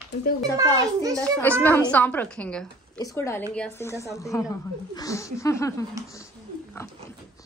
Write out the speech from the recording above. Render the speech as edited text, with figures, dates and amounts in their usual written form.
इसमें हम सांप रखेंगे, इसको डालेंगे आस्तीन का सांप।